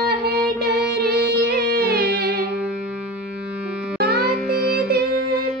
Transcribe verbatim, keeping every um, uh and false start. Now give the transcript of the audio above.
है डर ये, बातें दिल।